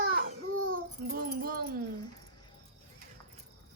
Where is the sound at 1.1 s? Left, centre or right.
Right.